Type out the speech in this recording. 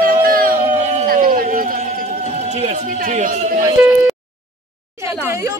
ঠিক আছে, ঠিক আছে।